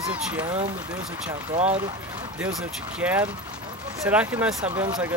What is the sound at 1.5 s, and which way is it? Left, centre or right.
Speech, centre.